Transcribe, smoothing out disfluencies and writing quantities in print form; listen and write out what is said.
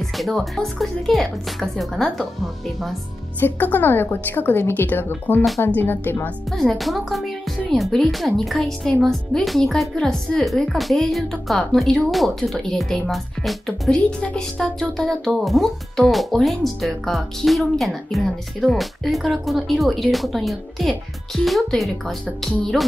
ですけど、もう少しだけ落ち着かせようかなと思っています。せっかくなのでこう近くで見ていただくとこんな感じになっています。まずね、この髪色にするにはブリーチは2回しています。ブリーチ2回プラス上かベージュとかの色をちょっと入れています。ブリーチだけした状態だともっとオレンジというか黄色みたいな色なんですけど、上からこの色を入れることによって黄色というよりかはちょっと金色。